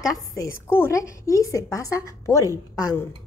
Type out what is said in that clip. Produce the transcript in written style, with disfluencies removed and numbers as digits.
Se escurre y se pasa por el pan.